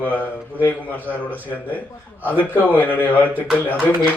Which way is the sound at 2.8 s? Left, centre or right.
Left.